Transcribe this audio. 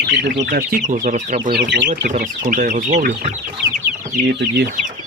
Тут одне втікло, зараз треба його зловити, зараз секунду, я його зловлю. І тоді.